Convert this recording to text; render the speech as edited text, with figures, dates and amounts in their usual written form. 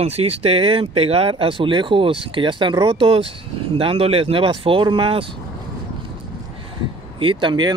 Consiste en pegar azulejos que ya están rotos, dándoles nuevas formas y también.